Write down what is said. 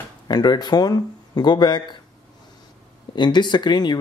Android phone, go back. In this screen you